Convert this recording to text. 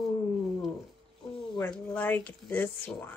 Ooh, I like this one.